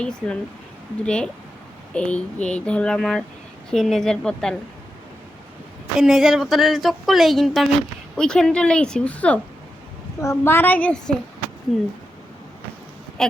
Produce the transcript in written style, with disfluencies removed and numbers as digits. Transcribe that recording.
গেছিলাম দূরে। এই যে এইটা হলো আমার সেই নেজার বোতল। এই নেজার বোতলের চক্কলেই কিন্তু আমি ওইখানে চলে গেছি, বুঝছো? মারা গেছে। হুম।